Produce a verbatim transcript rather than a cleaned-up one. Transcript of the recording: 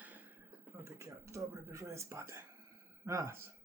Отаке от. Добре, біжу я спати. А,